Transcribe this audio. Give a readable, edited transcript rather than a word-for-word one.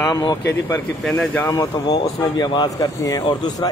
जाम हो, कैलिपर की पेनें जाम हो तो वो उसमें भी आवाज़ करती हैं। और दूसरा